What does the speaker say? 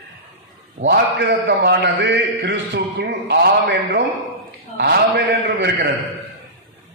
வாக்குத்தத்தமானது கிறிஸ்துக்குள் ஆம் என்றும் ஆமென் என்றும் இருக்கிறது.